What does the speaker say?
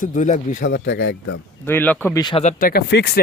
2,20,000 টাকা একদম। 2,20,000 টাকা ফিক্সড।